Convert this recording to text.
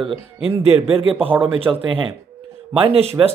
in der Berge पहाड़ों में चलते हैं। Meine Schwester.